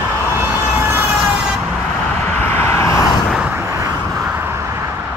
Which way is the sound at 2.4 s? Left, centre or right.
Left.